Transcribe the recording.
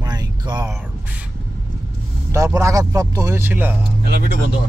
মাই god, তারপর আঘাতপ্রাপ্ত হয়েছিল। ভিডিও বন্ধ।